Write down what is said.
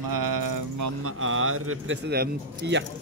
Man er president i hjertet.